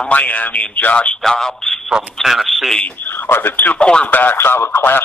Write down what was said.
Miami and Josh Dobbs from Tennessee are the two quarterbacks I would classify.